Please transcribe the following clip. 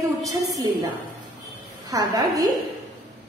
ಉಚ್ಚರಿಸಲಿಲ್ಲ. ಹಾಗಾಗಿ.